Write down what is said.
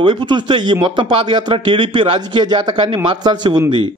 వైపు చూస్తే ఈ మొత్తం పాదయాత్ర టీడీపీ రాజకీయ జాతకాన్ని మార్చాల్సి ఉంది.